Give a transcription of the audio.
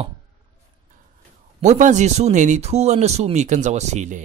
Bawipa Jesuh hnenih thu an ra suhmi kan zoh asile,